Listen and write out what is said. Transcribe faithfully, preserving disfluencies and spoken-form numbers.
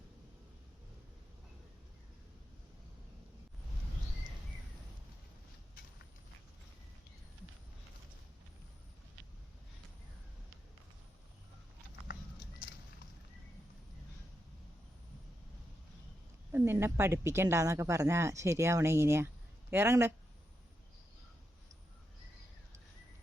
നിന്നെ പഠിപ്പിക്കണ്ടെന്നൊക്കെ പറഞ്ഞാൽ ശരിയാവണേ എങ്ങനെയാ? ഇറങ്ങണ്ട്.